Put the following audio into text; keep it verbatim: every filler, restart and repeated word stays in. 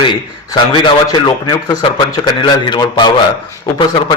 सांगवी गावाचे लोकनियुक्त सरपंच कनिलाल हिरवळ पावरा, उपसरपंच.